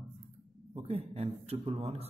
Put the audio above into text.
Okay, and 111 is.